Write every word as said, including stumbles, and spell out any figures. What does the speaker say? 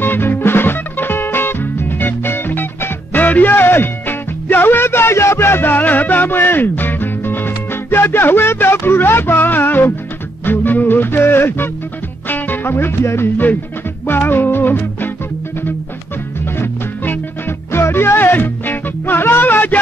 Lórí ẹ̀ jẹ̀wé fẹ́ yẹ bẹ́sà rẹ̀ bẹ́ mú ẹ̀. Jẹjẹ wí fẹ́ fúrẹ́ bọ̀ ọ́. Lórí òde àwọn ètì ẹ̀rí yé gbà o. Lórí ẹ̀ wọn lọ́wọ́ jẹ́.